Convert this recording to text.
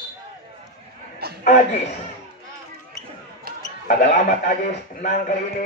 Ajis. Agak lambat Ajis, tenang kali ini.